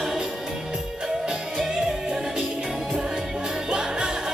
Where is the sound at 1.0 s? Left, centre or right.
Centre.